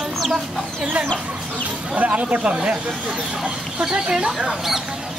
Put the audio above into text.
ಎಲ್ಲ. ಅದೇ ಅಲ್ಲಿ ಕೊಟ್ರ ಅಲ್ಲಿ. ಕೊಟ್ರೆ ಕೇಳು.